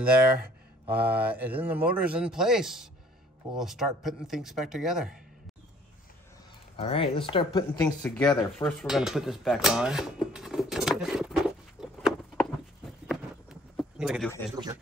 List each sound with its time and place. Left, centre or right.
0.8 s speech: centre
6.8 s speech: left
8.8 s a sound: centre
14.5 s speech: centre